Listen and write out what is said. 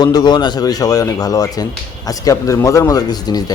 বন্ধুগণ, আশা করি সবাই অনেক ভালো আছেন। আজকে আপনাদের মজার মজার কিছু জিনিস।